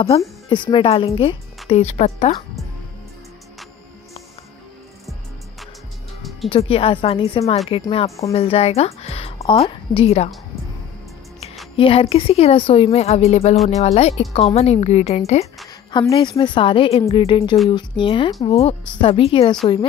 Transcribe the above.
अब हम इसमें डालेंगे तेज़पत्ता, जो कि आसानी से मार्केट में आपको मिल जाएगा, और जीरा। ये हर किसी की रसोई में अवेलेबल होने वाला एक कॉमन इंग्रेडिएंट है। हमने इसमें सारे इंग्रेडिएंट जो यूज़ किए हैं वो सभी की रसोई में।